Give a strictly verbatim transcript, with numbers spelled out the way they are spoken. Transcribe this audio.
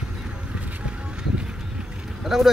Kadang udah.